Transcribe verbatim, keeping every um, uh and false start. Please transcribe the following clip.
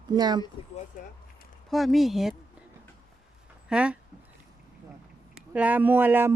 งาม C'est quoi ça? พ่อมีเห็ด ฮะ ลามัวลา.